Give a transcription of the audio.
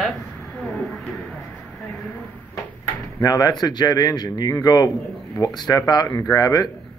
Now that's a jet engine. You can go step out and grab it.